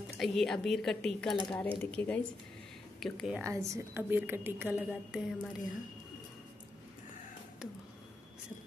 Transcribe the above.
ये अबीर का टीका लगा रहे हैं, देखिए गाइस, क्योंकि आज अबीर का टीका लगाते हैं हमारे यहाँ। तो सब।